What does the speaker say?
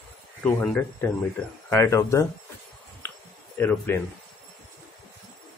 210 meter height of the aeroplane.